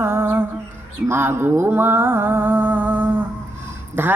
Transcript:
মা গো মা।